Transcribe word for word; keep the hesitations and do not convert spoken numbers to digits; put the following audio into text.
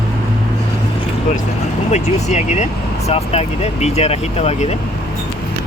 ತೋರಿಸ್ತೇನೆ. ತುಂಬ ಜ್ಯೂಸಿಯಾಗಿದೆ, ಸಾಫ್ಟ್ ಆಗಿದೆ, ಬೀಜರಹಿತವಾಗಿದೆ.